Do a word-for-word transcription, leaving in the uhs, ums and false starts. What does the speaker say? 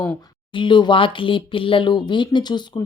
ఇల్లు, వాకిలి, పిల్లలు వీటిని చూసుకుంటూ.